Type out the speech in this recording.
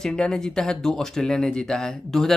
India ने जीता है, 2 ऑस्ट्रेलिया ने जीता है।